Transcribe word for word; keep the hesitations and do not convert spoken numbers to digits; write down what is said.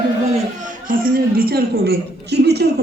বলে হাসিনার বিচার করবে, কি বিচার করবে?